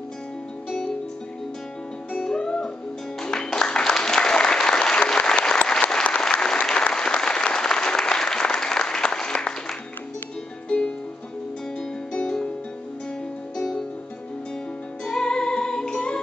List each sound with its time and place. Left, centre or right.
2.2 s music: centre
3.5 s applause: centre
10.7 s music: centre
12.1 s music: centre
15.0 s music: centre